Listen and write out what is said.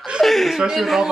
Especially with all